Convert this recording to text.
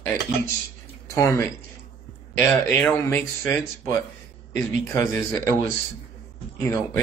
at each tournament. It don't make sense, but it's because it was, you know,